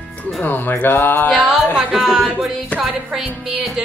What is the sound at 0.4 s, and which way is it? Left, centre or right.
Speech, left.